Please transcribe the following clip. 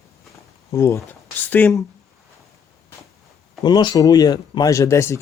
Вот. З тим воно шурує майже 10.